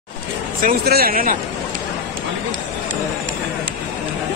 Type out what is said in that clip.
Sir उस तरह जाना ना।